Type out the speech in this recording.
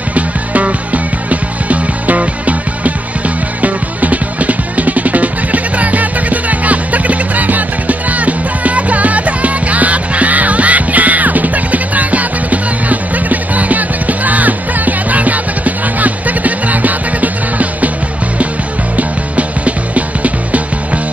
(no speech)